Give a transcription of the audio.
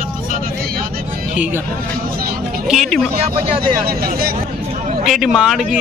ठीक है। की डिमांड की?